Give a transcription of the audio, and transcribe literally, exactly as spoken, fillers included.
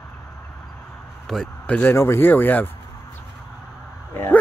But, but then over here we have Yeah.